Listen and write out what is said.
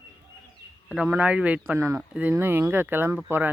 ரொம்ப நாள் வெயிட் பண்ணணும். இது இன்னும் எங்கே கிளம்ப போகிறாங்க.